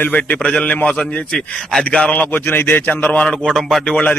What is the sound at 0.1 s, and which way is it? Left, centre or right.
Speech, left.